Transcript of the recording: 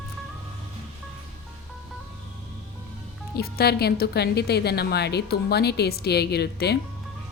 ಇಫ್ತಾರ್ಗೆ ಅಂತೂ ಖಂಡಿತ ಇದನ್ನು ಮಾಡಿ, ತುಂಬಾ ಟೇಸ್ಟಿಯಾಗಿರುತ್ತೆ.